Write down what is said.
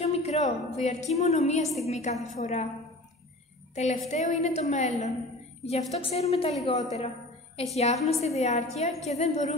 Μικρό, διαρκεί μόνο μία στιγμή κάθε φορά. Τελευταίο είναι το μέλλον. Γι' αυτό ξέρουμε τα λιγότερα. Έχει άγνωστη διάρκεια και δεν μπορούμε.